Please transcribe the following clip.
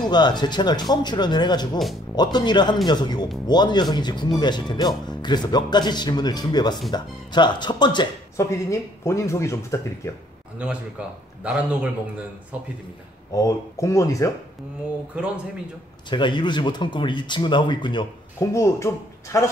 친구가 제 채널 처음 출연을 해가지고 어떤 일을 하는 녀석이고 뭐 하는 녀석인지 궁금해하실 텐데요. 그래서 몇 가지 질문을 준비해봤습니다. 자, 첫 번째, 서피디님 본인 소개 좀 부탁드릴게요. 안녕하십니까. 나란녹을 먹는 서피디입니다. 공무원이세요? 뭐 그런 셈이죠. 제가 이루지 못한 꿈을 이 친구는 하고 있군요. 공부 좀.